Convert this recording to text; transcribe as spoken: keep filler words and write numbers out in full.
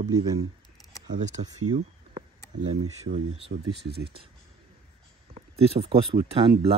Probably even harvest a few. And let me show you. So this is it. This of course will turn black.